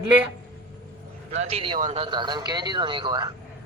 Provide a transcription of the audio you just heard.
એટલે નથી દેવાનું થતા, તને કહી દીધું ને એકવાર.